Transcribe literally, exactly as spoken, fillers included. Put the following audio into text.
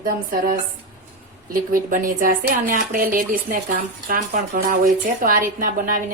એકદમ સરસ લિક્વિડ બની જશે. અને આપણે લેડીઝને કામ કામ પણ ઘણા હોય છે, તો આ રીતના બનાવીને.